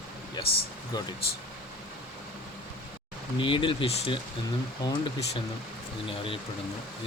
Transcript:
Yes, got it. Needle fish എന്നും horned fish എന്നും ഇതിനെ അറിയപ്പെടുന്നു.